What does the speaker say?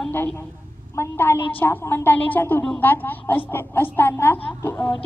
मंदालेच्या तुरुंगात असताना.